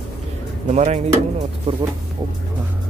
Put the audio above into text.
Nima rang deydi buni? Oti qurg'ur. Oppa.